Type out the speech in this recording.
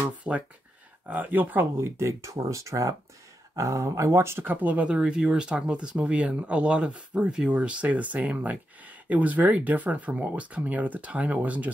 Flick, you'll probably dig Tourist Trap. I watched a couple of other reviewers talking about this movie, and a lot of reviewers say the same. Like, it was very different from what was coming out at the time. It wasn't just